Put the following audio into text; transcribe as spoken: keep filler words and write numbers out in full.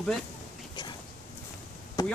Bit. We